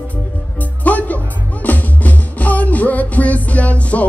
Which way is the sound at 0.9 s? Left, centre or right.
Left.